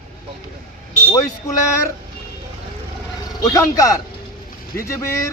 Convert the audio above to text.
ওই স্কুলের ওখানকার বিজেপির।